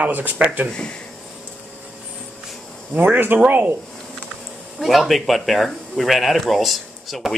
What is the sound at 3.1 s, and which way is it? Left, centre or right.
Speech, right.